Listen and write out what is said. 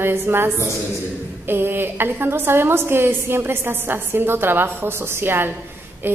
Vez más. Alejandro, sabemos que siempre estás haciendo trabajo social.